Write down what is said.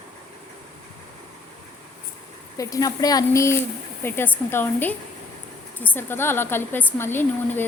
పెట్టినప్పుడే అన్నీ పెట్టేసుకుంటామండి. చూసారు కదా, అలా కలిపేసి మళ్ళీ నూనె.